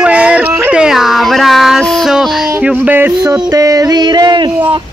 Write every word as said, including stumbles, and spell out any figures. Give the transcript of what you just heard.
Fuerte abrazo y un beso te diré.